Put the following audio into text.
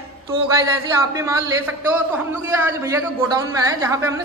तो गाइस ऐसे ही आप भी माल ले सकते हो। तो हम लोग ये आज भैया के गोडाउन में आए हैं जहाँ पे हमने।